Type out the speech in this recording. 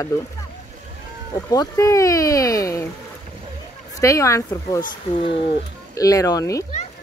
Παντού. Οπότε φταίει ο άνθρωπος που λερώνει.